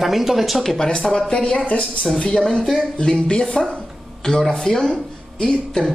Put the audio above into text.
Tratamiento de choque para esta bacteria es sencillamente limpieza, cloración y